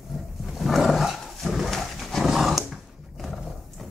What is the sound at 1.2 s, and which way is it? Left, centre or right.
Dog, centre.